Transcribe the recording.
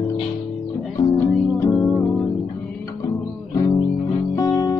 As I want.